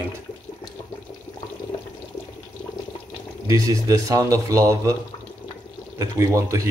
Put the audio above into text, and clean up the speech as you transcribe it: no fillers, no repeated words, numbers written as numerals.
This is the sound of love that we want to hear.